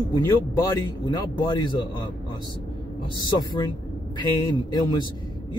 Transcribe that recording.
When our bodies are suffering pain and ailments,